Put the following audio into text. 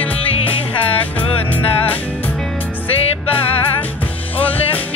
I could not say bye or let.